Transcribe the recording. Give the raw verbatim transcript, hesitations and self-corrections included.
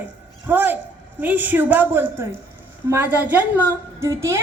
होय, मी शिवबा बोलतोय. माझा जन्म द्वितीय.